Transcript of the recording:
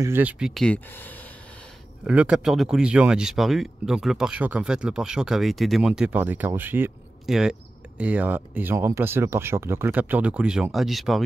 Je vous ai expliqué, le capteur de collision a disparu. Donc le pare-choc, en fait, le pare-choc avait été démonté par des carrossiers et ils ont remplacé le pare-choc. Donc le capteur de collision a disparu.